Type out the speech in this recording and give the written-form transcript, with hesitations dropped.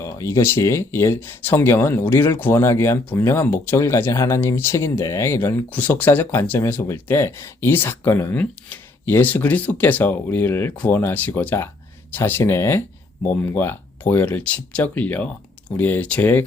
이것이 성경은 우리를 구원하기 위한 분명한 목적을 가진 하나님의 책인데 이런 구속사적 관점에서 볼 때 이 사건은 예수 그리스도께서 우리를 구원하시고자 자신의 몸과 보혈을 직접 흘려 우리의 죄